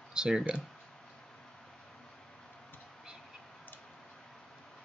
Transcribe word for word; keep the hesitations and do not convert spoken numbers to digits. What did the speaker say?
So you're good.